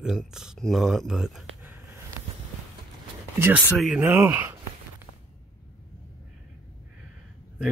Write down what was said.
It's not, but just so you know.